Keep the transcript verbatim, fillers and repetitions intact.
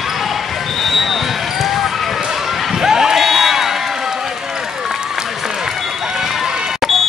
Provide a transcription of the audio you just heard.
Yeah! Piper. Nice hit.